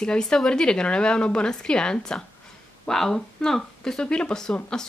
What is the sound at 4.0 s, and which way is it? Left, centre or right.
Speech, left.